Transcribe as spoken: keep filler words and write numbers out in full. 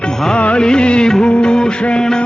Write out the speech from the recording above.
Bhali Bhushan.